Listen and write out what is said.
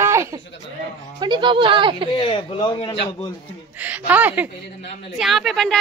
पंडित बाबू हाय। हाय। यहाँ पे बन रहा।